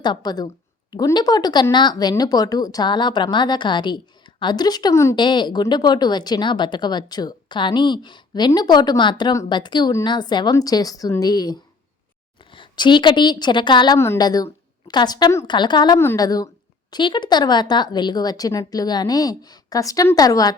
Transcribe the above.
తప్పదు. గుండెపోటు కన్నా వెన్నుపోటు చాలా ప్రమాదకారి. అదృష్టం ఉంటే గుండెపోటు వచ్చినా బతకవచ్చు. కానీ వెన్నుపోటు మాత్రం బతికి ఉన్న శవం చేస్తుంది. చీకటి చిరకాలం ఉండదు, కష్టం కలకాలం ఉండదు. చీకటి తర్వాత వెలుగు వచ్చినట్లుగానే కష్టం తరువాత.